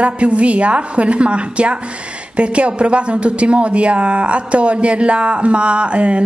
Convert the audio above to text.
Più via quella macchia, perché ho provato in tutti i modi a toglierla, ma